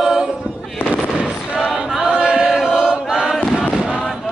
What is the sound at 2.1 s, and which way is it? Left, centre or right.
Chant, centre.